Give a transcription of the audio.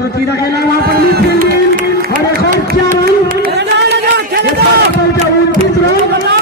सीधा खेला वहां पर मिस फील्डिंग और एक और 4 रन, 29 रन।